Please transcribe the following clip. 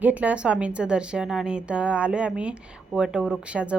घेतलं स्वामींचं दर्शन आणि इथं आलो आहे आम्ही वटवृक्षाजवळ.